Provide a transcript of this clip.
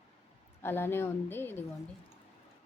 అలానే ఉంది. ఇదిగోండి.